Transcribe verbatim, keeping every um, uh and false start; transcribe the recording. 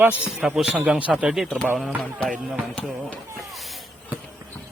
Tapos hanggang Saturday, trabaho na naman, kahit naman. So,